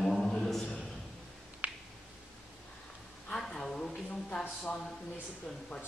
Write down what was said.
Não vai dar certo. Ah, tá. O Luke não tá só nesse plano, pode.